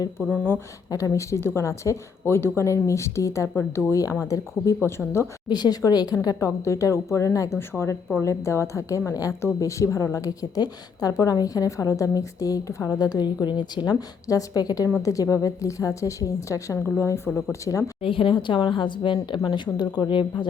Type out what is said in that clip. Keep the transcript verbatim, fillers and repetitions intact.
পুরনো একটা মিষ্টির দোকান আছে, ওই দোকানের মিষ্টি তারপর দই আমাদের খুবই পছন্দ। বিশেষ করে এখানকার টক দইটার উপরে না একদম সরের প্রলেপ দেওয়া থাকে, মানে এত বেশি ভালো লাগে খেতে। তারপর আমি এখানে ফালুদা মিক্স দিয়ে একটু ফালুদা তৈরি করে নিচ্ছিলাম। জাস্ট প্যাকেটের মধ্যে যেভাবে লেখা আছে সেই ইনস্ট্রাকশানগুলো আমি ফলো করছিলাম। এখানে হচ্ছে আমার হাজব্যান্ড মানে সুন্দর করে ভাজা।